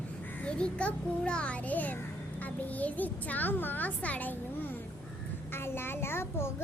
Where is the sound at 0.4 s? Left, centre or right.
Centre.